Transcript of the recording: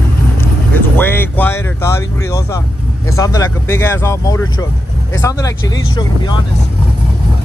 It's way quieter. Estaba bien ruidosa. It sounded like a big ass all motor truck. It sounded like Chile's truck, to be honest.